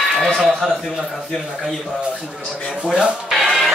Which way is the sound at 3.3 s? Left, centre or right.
Centre.